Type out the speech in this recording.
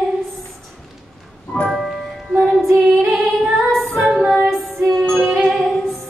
But I'm dating a semi-sadist.